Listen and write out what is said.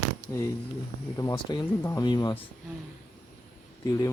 এই যে এটা মাছটা কিন্তু দামি মাছ। তেড়ে।